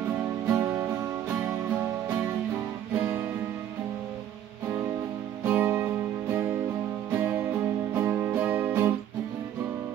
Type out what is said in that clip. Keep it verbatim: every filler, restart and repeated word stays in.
(no speech)